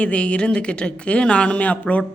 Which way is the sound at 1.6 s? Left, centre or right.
Left.